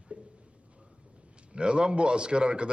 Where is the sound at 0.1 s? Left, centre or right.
Right.